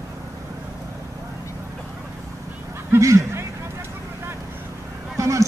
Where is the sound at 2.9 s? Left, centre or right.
Right.